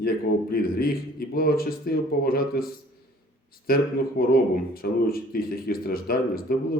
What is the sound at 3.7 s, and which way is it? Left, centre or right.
Speech, left.